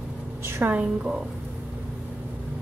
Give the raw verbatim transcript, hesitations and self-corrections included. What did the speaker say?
Triangle.